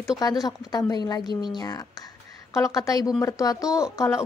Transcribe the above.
Itu kan, terus aku tambahin lagi minyak. Kalau kata ibu mertua tuh kalau